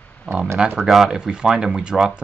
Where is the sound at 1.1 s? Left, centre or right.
Centre.